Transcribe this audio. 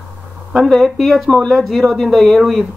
ಅಂದರೆ pH ಮೌಲ್ಯ 0ದಿಂದ 7.